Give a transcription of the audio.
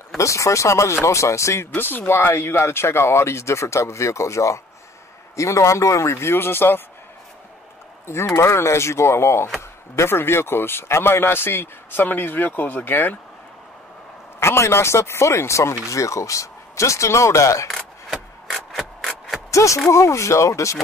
This is the first time I just know something. See, this is why you got to check out all these different type of vehicles, y'all. Even though I'm doing reviews and stuff, you learn as you go along. Different vehicles. I might not see some of these vehicles again. I might not step foot in some of these vehicles. Just to know that this moves, yo. This moves.